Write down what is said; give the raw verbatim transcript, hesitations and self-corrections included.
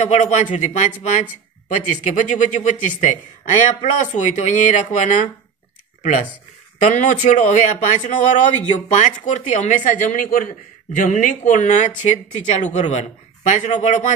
પાડો પાંચ સુધી, પાંચ પાંચ પચીસ કે પચીસ પચીસ પચીસ થાય. અહીંયા પ્લસ હોય તો અહીંયા રાખવાના પ્લસ. ત્રણનો છેડો, હવે આ પાંચનો વારો આવી ગયો. પાંચ કોરથી હંમેશા જમણી કોર, જમણી કોરના છેદથી ચાલુ કરવાનું. પાંચનો પાડો પાંચ.